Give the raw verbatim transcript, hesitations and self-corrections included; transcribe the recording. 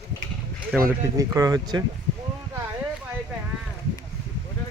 আমাদের পিকনিক করা হচ্ছে।